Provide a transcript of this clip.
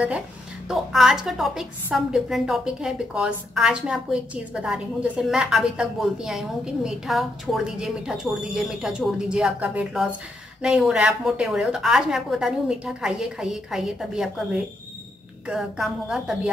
है। तो आज का topic some different topic है, because आज मैं आपको एक चीज़ बता रही हूँ। जैसे मैं अभी तक बोलती आई हूँ कि मीठा छोड़ दीजिए, मीठा छोड़ दीजिए, मीठा छोड़ दीजिए, आपका वेट लॉस नहीं हो रहा है, आप मोटे हो रहे हो। तो आज मैं आपको बता रही हूँ मीठा खाइए खाइए खाइए, तभी आपका वेट कम होगा, तभी।